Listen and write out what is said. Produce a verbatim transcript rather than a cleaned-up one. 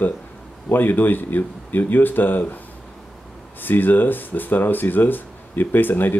What you do is you, you use the scissors, the sterile scissors, you place at ninety.